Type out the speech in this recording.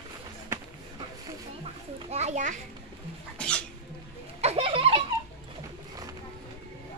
Tak sudah ya.